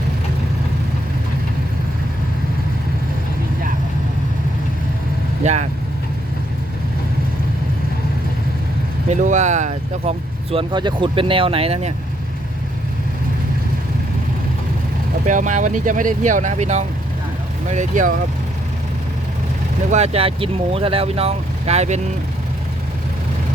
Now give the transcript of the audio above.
วิ่งยาก ยาก ไม่รู้ว่าเจ้าของสวนเขาจะขุดเป็นแนวไหนนะเนี่ย เอาไปเอามาวันนี้จะไม่ได้เที่ยวนะพี่น้อง ไม่ได้เที่ยวครับ นึกว่าจะกินหมูซะแล้วพี่น้อง กลายเป็น